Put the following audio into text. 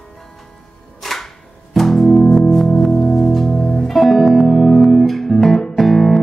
(no speech)